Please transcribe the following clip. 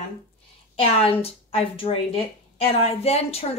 And I've drained it, and I then turned